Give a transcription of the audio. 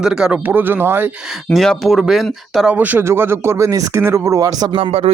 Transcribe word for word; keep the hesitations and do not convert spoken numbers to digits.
কারো প্রয়োজন হয়, নিয়ে পড়বেন, তারা অবশ্যই যোগাযোগ করবেন। স্ক্রিনের উপর হোয়াটসঅ্যাপ নাম্বার।